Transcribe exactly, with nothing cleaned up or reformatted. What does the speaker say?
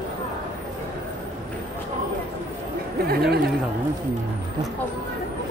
안녕 인사보는 손님입니다.